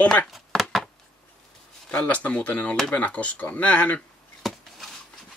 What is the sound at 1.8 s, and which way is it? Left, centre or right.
Speech, left.